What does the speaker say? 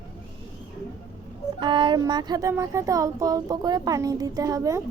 আর মাখাতে মাখাতে অল্প অল্প করে পানি দিতে হবে।